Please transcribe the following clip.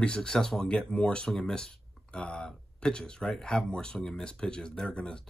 Be successful and get more swing and miss pitches, right? Have more swing and miss pitches. They're going to